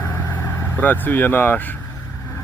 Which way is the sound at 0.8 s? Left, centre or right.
Left.